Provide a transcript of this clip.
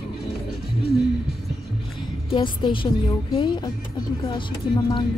Gas station ꯌꯧꯈ꯭ꯔꯦ꯫ ꯑꯗꯨꯒ ꯑꯁꯤꯒꯤ ꯃꯃꯥꯡꯗ꯫